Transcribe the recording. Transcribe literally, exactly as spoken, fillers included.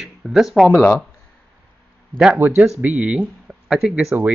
This formula, that would just be, I take this away.